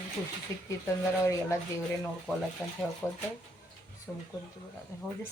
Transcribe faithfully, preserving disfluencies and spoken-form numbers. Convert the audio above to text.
ಖುಷಿ ಸಿಕ್ತಿತ್ತಂದ್ರೆ ಅವರಿಗೆಲ್ಲ ದೇವರೇ ನೋಡ್ಕೊಳಕ್ಕಂತ ಹೇಳ್ಕೊತ ಸುಮ್ ಕುಂತು ಬಿಡೋದು. ಹೌದು.